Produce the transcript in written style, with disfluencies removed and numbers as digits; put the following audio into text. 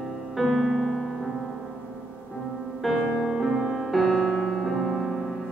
(no speech)